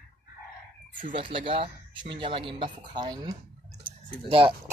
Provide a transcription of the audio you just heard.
Füvet legál, és mindjárt megint be fog hányni. De.